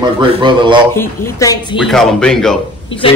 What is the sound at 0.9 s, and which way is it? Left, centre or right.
Speech, centre.